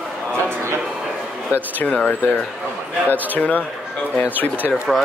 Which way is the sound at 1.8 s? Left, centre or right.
Left.